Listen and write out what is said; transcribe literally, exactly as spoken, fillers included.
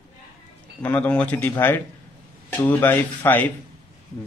ମନେ ତୁମକୁ ଅଛି divide two by five.